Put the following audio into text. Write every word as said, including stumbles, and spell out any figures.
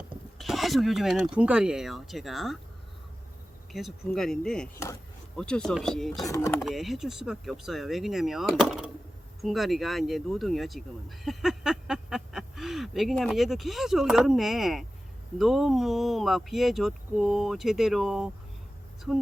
계속 요즘에는 분갈이에요. 제가 계속 분갈이인데 어쩔 수 없이 지금은 이제 해줄 수밖에 없어요. 왜 그러냐면 분갈이가 이제 노동이요, 지금은. 왜 그러냐면 얘도 계속 여름내 너무 막 비에 젖고 제대로 손.